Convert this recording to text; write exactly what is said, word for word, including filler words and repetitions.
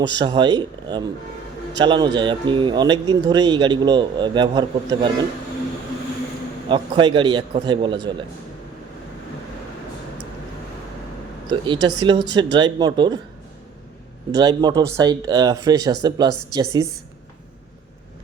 সমস্যা হয়, চালানো যায়। আপনি অনেক দিন ধরে এই গাড়িগুলো ব্যবহার করতে পারবেন। অক্ষয় গাড়ি এক কথায় বলা চলে। তো এটা ছিল হচ্ছে drive motor, drive motor side fresh আছে, প্লাস চ্যাসিস।